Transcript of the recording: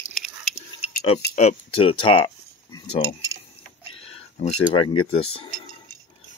Up to the top. So let me see if I can get this.